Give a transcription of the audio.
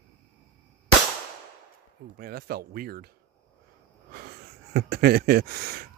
Oh man, that felt weird.